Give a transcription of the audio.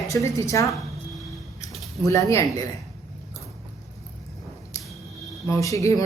Actually तिच्या मुलांनी आणलेलं आहे. मावशी घे.